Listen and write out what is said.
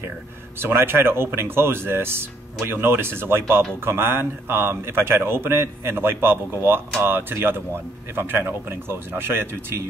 Here. So when I try to open and close this, what you'll notice is the light bulb will come on if I try to open it, and the light bulb will go to the other one if I'm trying to open and close it. I'll show you that through